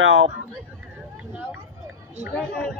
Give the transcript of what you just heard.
Help.